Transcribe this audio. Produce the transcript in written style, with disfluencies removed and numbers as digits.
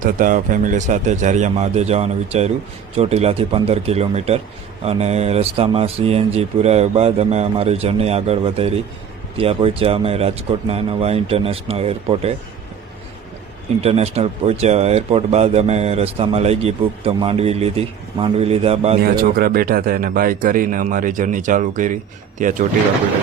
થતાં ફેમિલી સાથે ઝારિયા મહાદેવ જવાનું વિચાર્યું. ચોટીલાથી 15 કિલોમીટર અને રસ્તામાં સીએનજી પુરાયા બાદ અમે અમારી જર્ની આગળ વધારી. ત્યાં પહોંચ્યા અમે રાજકોટના નવા ઇન્ટરનેશનલ એરપોર્ટે. ઇન્ટરનેશનલ પહોંચ્યા એરપોર્ટ બાદ અમે રસ્તામાં લઈ ગઈ ભૂખ તો માંડવી લીધી. માંડવી લીધા બાદ ત્યાં છોકરા બેઠા હતા, એને બાય કરીને અમારી જર્ની ચાલુ કરી. ત્યાં ચોટીલા.